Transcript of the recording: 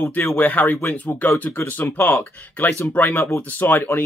Deal where Harry Winks will go to Goodison Park. Gleison Bremer will decide on